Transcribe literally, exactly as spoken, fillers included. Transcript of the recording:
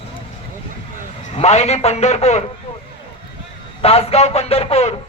Mayani Pandharpur, Tasgaon Pandharpur.